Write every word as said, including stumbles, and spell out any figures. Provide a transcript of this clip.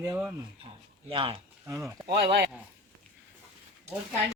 દેવાનું. લ્યા. હાલો. ઓય ઓય.